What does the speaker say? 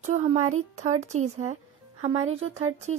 जो हमारी थर्ड चीज़ है, हमारी जो थर्ड चीज़।